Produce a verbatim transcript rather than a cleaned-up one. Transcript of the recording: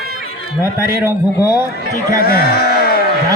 Lottery rong phugo chikha ke.